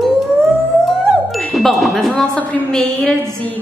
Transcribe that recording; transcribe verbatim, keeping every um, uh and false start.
Bom, mas a nossa primeira dica